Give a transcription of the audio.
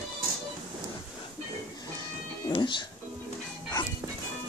Anyways.